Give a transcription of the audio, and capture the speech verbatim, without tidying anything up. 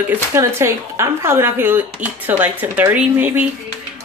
It's gonna take, I'm probably not gonna eat till like ten thirty maybe.